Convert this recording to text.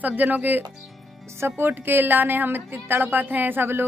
सब जनों के सपोर्ट के लाने हम इतनी तड़पत हैं सब लोग।